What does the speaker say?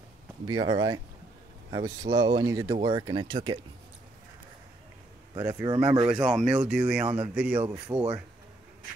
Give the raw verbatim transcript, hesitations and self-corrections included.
It'll be all right. I was slow, I needed to work, and I took it. But if you remember, it was all mildewy on the video before.